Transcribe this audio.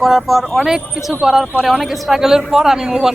করার পর, অনেক কিছু করার পরে, অনেক স্ট্রাগলের পর আমি মুভ অন।